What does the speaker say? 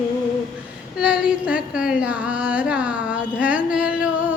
లలిత కళారాధనలో.